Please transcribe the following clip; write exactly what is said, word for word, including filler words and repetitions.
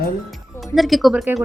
అందరికీ కొబ్బరికాయ.